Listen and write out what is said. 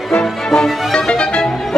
(no speech)